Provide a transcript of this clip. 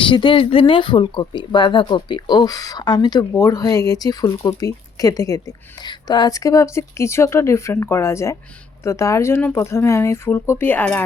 শীতের দিনে ফুলকপি, বাঁধাকপি, ওফ, আমি তো বোর হয়ে গেছি ফুলকপি খেতে খেতে। তো আজকে ভাবছি কিছু একটা ডিফারেন্ট করা যায়। তো তার জন্য প্রথমে আমি ফুলকপি আর